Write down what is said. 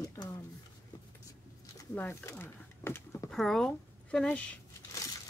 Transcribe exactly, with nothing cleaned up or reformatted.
Um, like a, a pearl finish.